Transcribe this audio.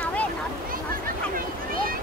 Ấy, nó sẽ thành như thế.